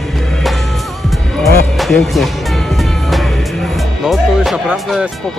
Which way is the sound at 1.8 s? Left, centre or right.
Centre.